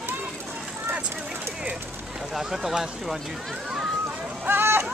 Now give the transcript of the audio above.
That's really cute. I put the last two on YouTube.